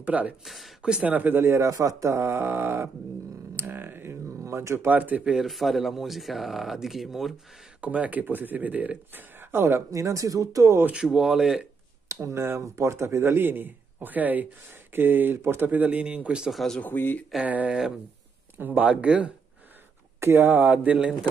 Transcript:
Comprare. Questa è una pedaliera fatta in maggior parte per fare la musica di Gilmour, come che potete vedere. Allora, innanzitutto ci vuole un portapedalini, ok? Che il portapedalini in questo caso qui è un bug che ha delle entrate.